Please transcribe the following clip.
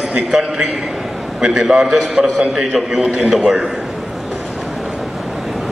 Is the country with the largest percentage of youth in the world.